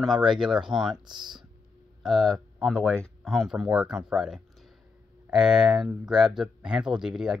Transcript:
Of my regular haunts on the way home from work on Friday, and grabbed a handful of DVD. I